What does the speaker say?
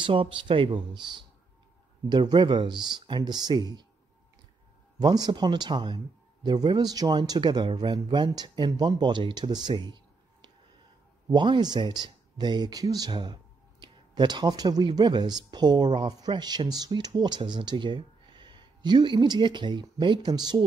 Aesop's Fables. The Rivers and the Sea. Once upon a time, the rivers joined together and went in one body to the sea. Why is it, they accused her, that after we rivers pour our fresh and sweet waters into you, you immediately make them